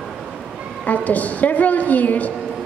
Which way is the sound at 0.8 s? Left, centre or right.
Left.